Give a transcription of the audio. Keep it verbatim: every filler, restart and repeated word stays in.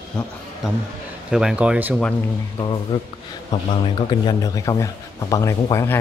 Đó, tắm. Thưa bạn coi xung quanh coi, coi mặt bằng này có kinh doanh được hay không nha. Mặt bằng này cũng khoảng hai.